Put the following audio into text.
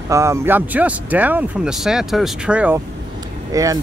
I'm just down from the Santos Trail, and